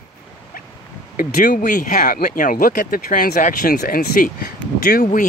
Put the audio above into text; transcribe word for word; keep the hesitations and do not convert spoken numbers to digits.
Do we have, you know, look at the transactions and see, do we